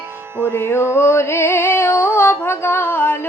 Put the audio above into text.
ওরে ওরে ও অভাগা।